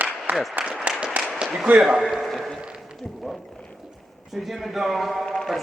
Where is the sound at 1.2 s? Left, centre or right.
Right.